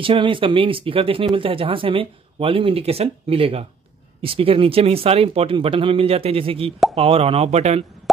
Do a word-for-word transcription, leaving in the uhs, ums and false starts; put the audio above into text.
पीछे में हमें इसका मेन स्पीकर देखने मिलता है, जहां से हमें वॉल्यूम इंडिकेशन मिलेगा। स्पीकर नीचे में ही सारे इंपॉर्टेंट बटन हमें मिल जाते हैं, जैसे कि power on off button.